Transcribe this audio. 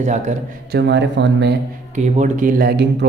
जाकर जो हमारे फ़ोन में कीबोर्ड की लैगिंग।